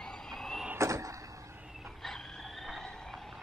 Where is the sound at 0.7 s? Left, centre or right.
Right.